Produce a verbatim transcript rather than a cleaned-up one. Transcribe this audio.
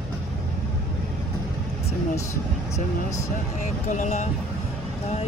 Si mossa, si mossa, eccolo là. Vai.